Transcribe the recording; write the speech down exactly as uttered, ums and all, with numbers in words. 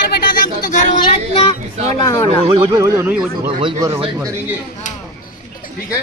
बेटा तो घर होना ना। होना होना। वही वही वही वही वही। वही बरोबर, वही बरोबर। करेंगे, ठीक है।